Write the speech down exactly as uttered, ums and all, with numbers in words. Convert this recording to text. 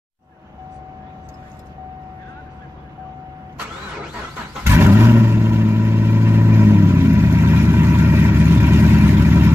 (no speech)